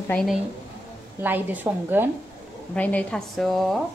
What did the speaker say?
ओमफ्राय नै लाइदो संगोन, ओमफ्राय नै थास'।